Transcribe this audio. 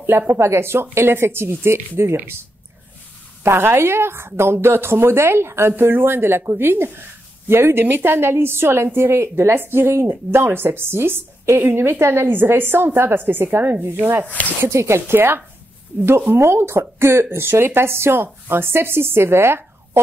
La propagation et l'infectivité de virus. Par ailleurs, dans d'autres modèles, un peu loin de la Covid, il y a eu des méta-analyses sur l'intérêt de l'aspirine dans le sepsis et une méta-analyse récente, hein, parce que c'est quand même du journal Critical Care, montre que sur les patients en sepsis sévère,